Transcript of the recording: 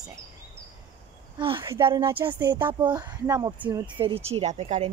Ah, dar în această etapă n-am obținut fericirea pe care